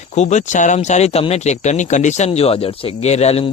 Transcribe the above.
ખૂબ જ સારામાં સારી તમને ટ્રેક્ટરની કન્ડિશન જોવા જડશે. ગેર.